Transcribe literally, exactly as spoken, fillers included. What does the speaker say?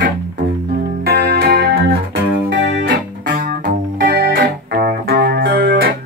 (no speech)